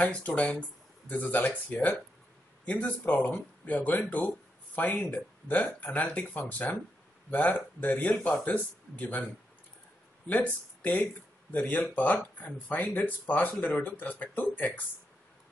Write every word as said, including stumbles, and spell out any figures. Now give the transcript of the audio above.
Hi students, this is Alex here. In this problem, we are going to find the analytic function where the real part is given. Let's take the real part and find its partial derivative with respect to x.